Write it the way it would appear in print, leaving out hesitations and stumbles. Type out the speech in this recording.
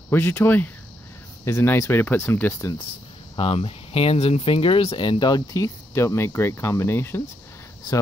Where's your toy? Is a nice way to put some distance. Hands and fingers and dog teeth don't make great combinations.